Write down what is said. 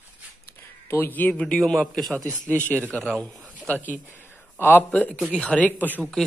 तो ये वीडियो मैं आपके साथ इसलिए शेयर कर रहा हूँ ताकि आप, क्योंकि हर एक पशु के